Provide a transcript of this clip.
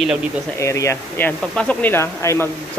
Ilaw dito sa area. Ayan, pagpasok nila ay mag